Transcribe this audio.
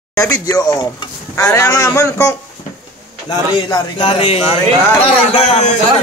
Video, oh. Ari ang amon cook. Larry, Larry, Larry. Larry. Larry.